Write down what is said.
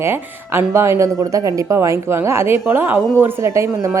அன்பாக வாங்கிட்டு வந்து கொடுத்தா கண்டிப்பாக வாங்கிக்குவாங்க. அதே போல் அவங்க ஒரு சில டைம் இந்த மாதிரி.